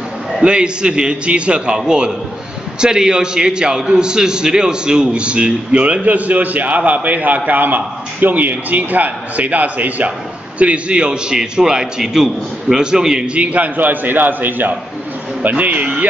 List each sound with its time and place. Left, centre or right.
0.4 s a man's voice: centre